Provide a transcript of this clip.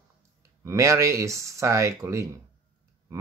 Mary is cycling.